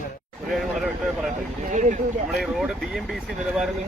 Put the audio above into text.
ഒരു കാര്യം വളരെ വ്യക്തമായി പറയട്ടെ, നമ്മുടെ ഈ റോഡ് BMBC നിലവാരത്തിൽ.